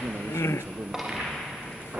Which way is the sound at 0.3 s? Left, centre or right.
Left.